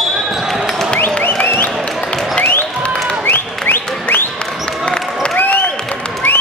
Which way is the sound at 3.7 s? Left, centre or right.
Left.